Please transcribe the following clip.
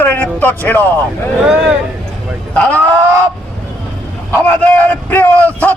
লিপ্ত ছিল। তারা আমাদের প্রিয়।